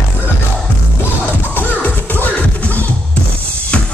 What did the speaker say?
Here we go. 1, 2, 3, come on.